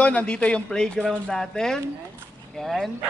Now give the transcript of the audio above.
Nandito yung playground natin. Yan.